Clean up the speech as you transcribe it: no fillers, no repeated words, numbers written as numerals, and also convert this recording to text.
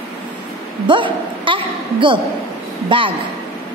B, A, G, bag.